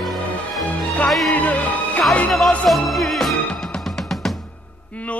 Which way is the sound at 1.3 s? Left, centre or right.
Left.